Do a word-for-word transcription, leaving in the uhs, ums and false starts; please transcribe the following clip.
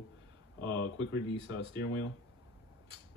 uh, quick release uh, steering wheel.